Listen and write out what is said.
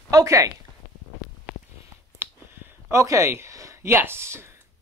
Okay. Okay. Yes.